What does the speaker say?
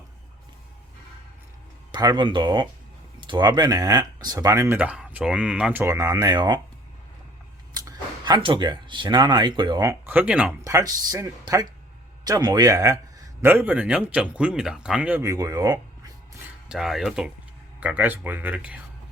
8번도 두아벤의 서반입니다. 좋은 난초가 나왔네요. 한쪽에 신 하나 있고요. 크기는 8.5에 넓이는 0.9입니다. 강엽이고요. 자, 이것도 가까이서 보여드릴게요.